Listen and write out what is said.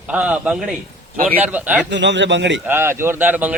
હા, બંગડી જોરદાર, હા? ગીતનું નામ છે બંગડી. હા, જોરદાર બંગડી.